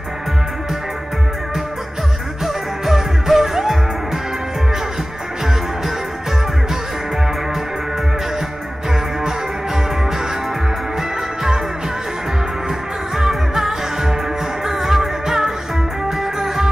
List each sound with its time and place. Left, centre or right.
2.4 s music: centre
11.0 s music: centre
13.1 s music: centre